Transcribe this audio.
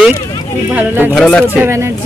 খুব ভালো লাগছে। ব্যানার্জি।